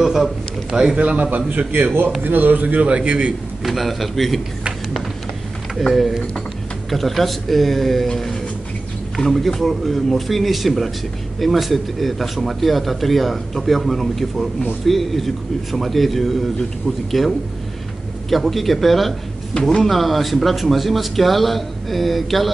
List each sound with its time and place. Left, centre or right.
0.0 s a man's voice: centre
0.9 s a man's voice: right
3.6 s a man's voice: centre
5.8 s a man's voice: centre
9.2 s a man's voice: centre